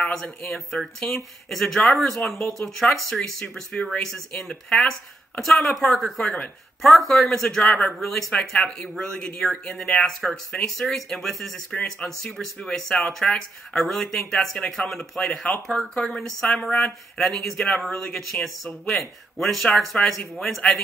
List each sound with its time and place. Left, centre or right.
0.0 s speech: centre
6.2 s speech: centre
6.8 s speech: centre
11.7 s speech: centre